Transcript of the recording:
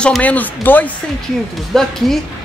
Mais ou menos 2 centímetros daqui.